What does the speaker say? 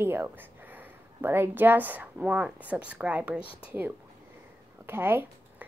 But I just want subscribers too. Okay?